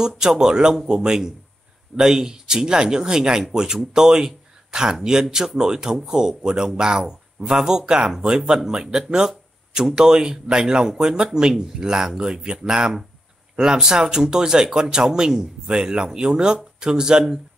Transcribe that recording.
Cho bộ lông của mình. Đây chính là những hình ảnh của chúng tôi, thản nhiên trước nỗi thống khổ của đồng bào và vô cảm với vận mệnh đất nước. Chúng tôi đành lòng quên mất mình là người Việt Nam. Làm sao chúng tôi dạy con cháu mình về lòng yêu nước, thương dân?